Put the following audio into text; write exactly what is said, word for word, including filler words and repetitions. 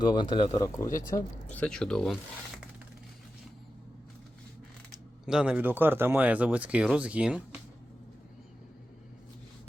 Два вентилятора крутяться, все чудово. Дана відеокарта має заводський розгін.